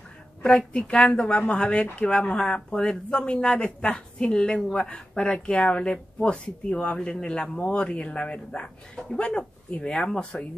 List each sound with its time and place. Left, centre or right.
0.4 s speech: centre